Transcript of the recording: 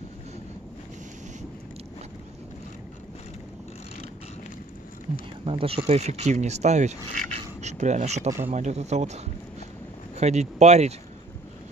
Надо что-то эффективнее ставить, чтобы реально что-то поймать. Вот это вот ходить парить.